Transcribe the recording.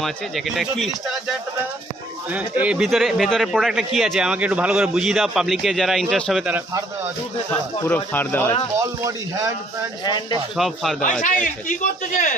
আছে জ্যাকেটটা কি? হ্যাঁ, এই ভিতরে প্রোডাক্টটা কি আছে আমাকে একটু ভালো করে বুঝিয়ে দাও পাবলিককে, যারা ইন্টারেস্ট হবে তারা। পুরো ফার দেওয়া আছে, all body, hand, pant সব ফার দেওয়া আছে। আচ্ছা।